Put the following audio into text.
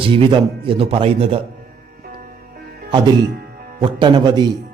ജീവിതം എന്ന് പറയുന്നത്. അതിൽ ഒട്ടനവധി.